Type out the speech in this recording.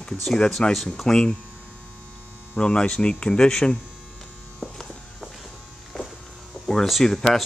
You can see that's nice and clean. Real nice, neat condition. We're going to see the passenger.